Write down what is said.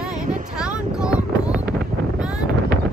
In a town called Goldman.